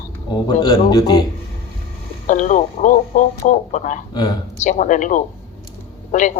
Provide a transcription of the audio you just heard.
โอ้เพิ่นเอิ้นอยู่ติ เอิ้นลูกลูกลูกลูกเพิ่นว่า เออ เสียงเพิ่นเอิ้นลูกก็เลย